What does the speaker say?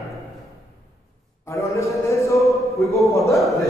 Are you understand that? So we go for the.